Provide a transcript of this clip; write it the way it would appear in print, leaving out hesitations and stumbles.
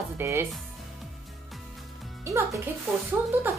です。今って結構ショート丈。